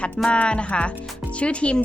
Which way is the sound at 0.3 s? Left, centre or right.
Left.